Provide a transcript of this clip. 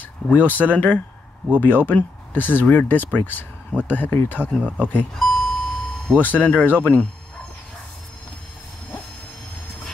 Wheel cylinder will be open. This is rear disc brakes. What the heck are you talking about? Okay. Wheel cylinder is opening.